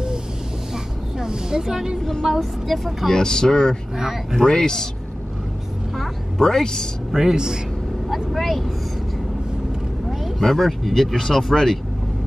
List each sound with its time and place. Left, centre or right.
1.1 s a woman's voice: centre
2.2 s speech: centre
3.1 s speech: left
3.9 s speech: centre
4.4 s speech: left
6.3 s speech: centre
7.1 s a man's voice: centre
8.1 s speech: centre
10.4 s speech: centre